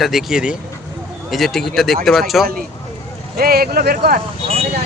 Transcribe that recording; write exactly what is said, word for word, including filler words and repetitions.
দেখিয়ে দিই, এই যে টিকিটটা দেখতে পাচ্ছ। এগুলো বের কর।